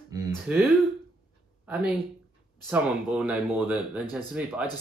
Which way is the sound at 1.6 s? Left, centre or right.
Centre.